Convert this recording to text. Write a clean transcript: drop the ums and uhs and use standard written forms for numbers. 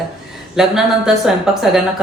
लग्नानंतर स्वयंपाक सगळ्यांना.